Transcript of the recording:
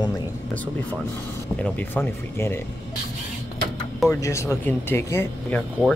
Only. This will be fun. It'll be fun if we get it. Gorgeous looking ticket. We got quartz.